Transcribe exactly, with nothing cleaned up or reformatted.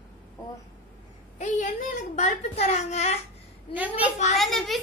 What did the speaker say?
ஓ ஏய், என்ன எனக்கு பல்பு தராங்க? நீங்க. அந்த.